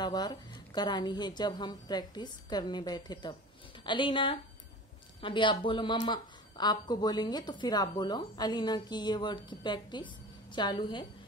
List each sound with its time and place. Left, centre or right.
0.0 s a woman's voice: centre